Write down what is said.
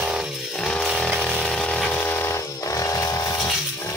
(no speech)